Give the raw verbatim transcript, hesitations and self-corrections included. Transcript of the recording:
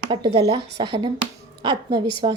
పట్టుదల, సహనం, ఆత్మవిశ్వాసం.